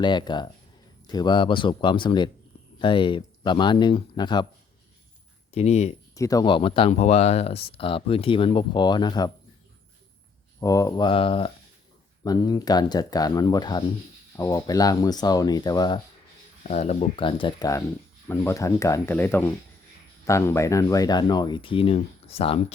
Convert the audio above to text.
แรกก็ถือว่าประสบความสำเร็จได้ประมาณนึงนะครับ ทีนี้ที่ต้องออกมาตั้งเพราะว่าพื้นที่มันบ่พอนะครับ เพราะว่า มันการจัดการมันบ่ทัน เอาออกไปล้างมื้อเช้านี่ แต่ว่าระบบการจัดการมันบ่ทันการ ก็เลยต้องตั้งใบนั้นไว้ด้านนอกอีกทีหนึ่ง 3